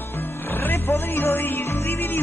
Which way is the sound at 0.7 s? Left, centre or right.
Left.